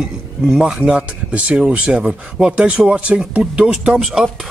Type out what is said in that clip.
Magnat 07. Well, thanks for watching. Put those thumbs up.